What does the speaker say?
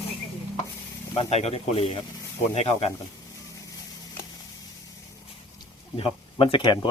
บ้านไทยเขาเรียกโคเลครับ คนให้เข้ากันก่อน เดี๋ยวมันจะแข็ง